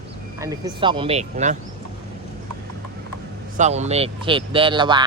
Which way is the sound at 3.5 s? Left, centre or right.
Centre.